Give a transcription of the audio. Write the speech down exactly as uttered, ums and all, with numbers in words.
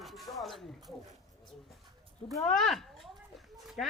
สุดยอด